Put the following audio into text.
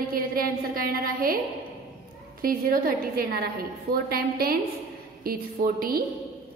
केले तरी आन्सर काय येणार आहे? 3 0 30च येणार आहे. 4 time tens is 40.